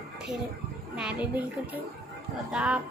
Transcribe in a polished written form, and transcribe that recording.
फिर मैं भी बिल्कुल ठीक। खुदा।